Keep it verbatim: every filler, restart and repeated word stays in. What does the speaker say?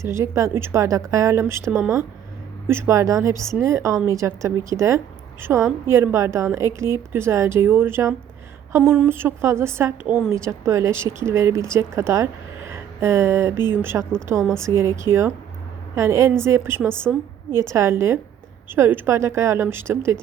Ben üç bardak ayarlamıştım ama üç bardağın hepsini almayacak tabii ki de. Şu an yarım bardağını ekleyip güzelce yoğuracağım. Hamurumuz çok fazla sert olmayacak. Böyle şekil verebilecek kadar e, bir yumuşaklıkta olması gerekiyor. Yani elinize yapışmasın, yeterli. Şöyle üç bardak ayarlamıştım. Dediğim